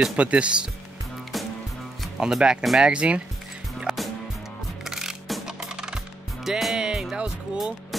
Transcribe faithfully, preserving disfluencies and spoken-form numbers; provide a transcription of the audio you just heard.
Just put this on the back of the magazine. Dang, that was cool.